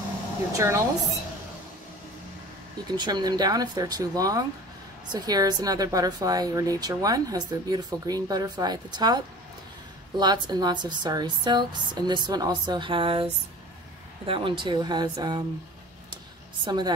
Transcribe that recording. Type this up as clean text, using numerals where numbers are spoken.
Your journals. You can trim them down if they're too long. So here's another butterfly or nature one, has the beautiful green butterfly at the top. Lots and lots of sari silks, and this one also has, that one too has some of that.